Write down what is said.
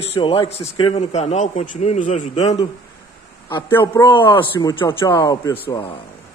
Seu like, se inscreva no canal, continue nos ajudando. Até o próximo. Tchau, tchau, pessoal.